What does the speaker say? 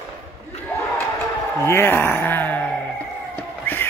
Yeah.